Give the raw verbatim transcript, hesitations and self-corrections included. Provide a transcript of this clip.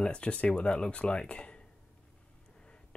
Let's just see what that looks like.